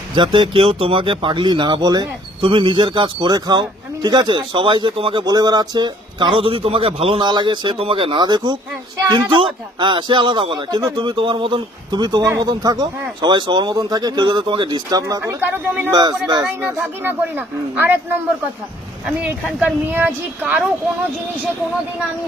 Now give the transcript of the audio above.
যাতে কেউ তোমাকে পাগলি না বলে, তুমি নিজের কাজ করে খাও, ঠিক আমি নিজের আছে? কাজ। সবাই যে তোমাকে বলে বেড়াচ্ছে, কারো যদি তোমাকে ভালো না লাগে সে তোমাকে না দেখুক, হ্যাঁ, সে আলাদা কিন্তু কথা। হ্যাঁ, সে আলাদা কথা, কিন্তু তুমি তোমার মতন থাকো, সবাই সবার মতন থাকে, কেউ যাতে তোমাকে ডিস্টার্ব না করে। আমি কারো জমিনের উপরে দাঁড়াই না, থাকি না, করি না। আর এক নম্বর কথা, আমি এখানকার মেয়ে আছি, কারো কোনো জিনিসে কোনোদিন আমি।